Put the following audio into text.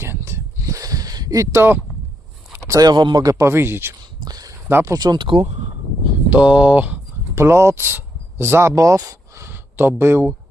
I to, co jŏ wōm mogã powiedzieć. Na poczōntku to plac zabaw to bōł